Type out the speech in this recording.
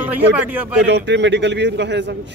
रही है पार्टी। कोई डॉक्टरी मेडिकल भी उनका है ऐसा कुछ?